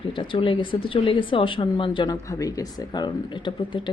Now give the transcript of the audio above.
এটা চলে গেছে তো চলে গেছে, অসম্মানজনকভাবেই গেছে, কারণ এটা প্রত্যেকটা।